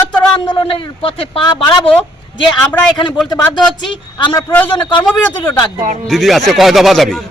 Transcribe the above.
আন্দোলনের পথে পা বাড়াবো যে আমরা এখানে বলতে বাধ্য হচ্ছি, আমরা প্রয়োজনে কর্মবিরতিরও ডাক দেবো। দিদি, আজকে কয় দফা দাবি?